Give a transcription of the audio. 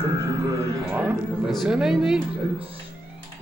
Ó, funcionando, hein?